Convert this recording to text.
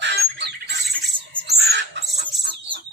(no speech)